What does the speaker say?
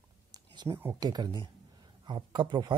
इसमें ओके कर दें। आपका प्रोफाइल।